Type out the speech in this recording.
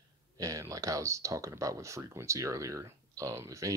And like I was talking about with frequency earlier, if any